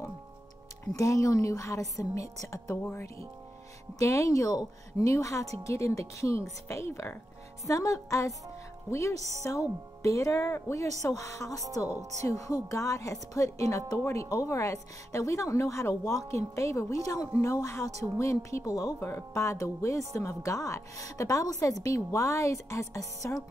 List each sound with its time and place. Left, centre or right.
0.9 s speech: left
2.9 s speech: left
4.0 s speech: left